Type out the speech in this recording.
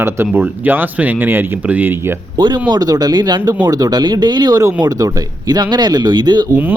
നടത്തുമ്പോൾ ജാസ്മിൻ എങ്ങനെയായിരിക്കും പ്രതികരിക്കുക? ഒരു ഉമ്മ കൊടുത്തോട്ടെ, അല്ലെങ്കിൽ രണ്ട് ഉമ്മ കൊടുത്തോട്ടെ, അല്ലെങ്കിൽ ഡെയിലി ഓരോ ഉമ്മ കൊടുത്തോട്ടെ. ഇതങ്ങനെയല്ലല്ലോ. ഇത് ഉമ്മ.